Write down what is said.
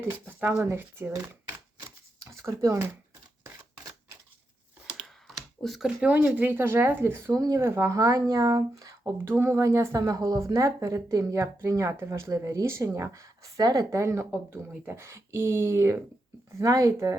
Поставлених цілей. Скорпіони. У скорпіонів двійка жезлів, сумніви, вагання, обдумування. Саме головне, перед тим, як прийняти важливе рішення, все ретельно обдумайте. І знаєте,